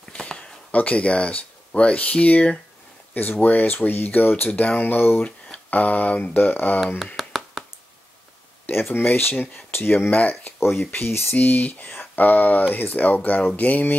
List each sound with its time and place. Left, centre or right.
0.4 s speech: left
4.5 s speech: left
6.3 s speech: left
7.2 s a sound: centre
8.6 s speech: left
9.0 s speech: left
10.6 s speech: left
11.1 s speech: left
11.3 s speech: left